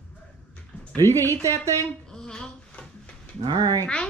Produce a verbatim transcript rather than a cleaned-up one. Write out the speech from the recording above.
Are you gonna eat that thing? Mm-hmm. All right.